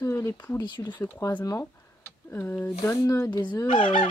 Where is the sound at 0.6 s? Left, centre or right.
Left.